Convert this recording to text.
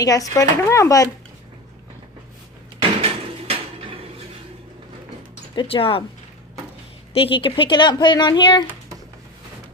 You gotta spread it around, bud. Good job. Think you can pick it up and put it on here?